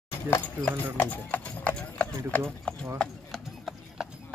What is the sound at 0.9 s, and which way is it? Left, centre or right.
Speech, left.